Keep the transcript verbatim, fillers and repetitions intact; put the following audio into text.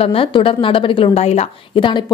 തുടർന്ന് തുടർ നടപടികളുണ്ടായില്ല. ഇതാണ്.